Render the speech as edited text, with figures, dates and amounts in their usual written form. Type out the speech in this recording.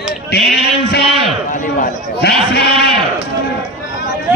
10 10 बराबर।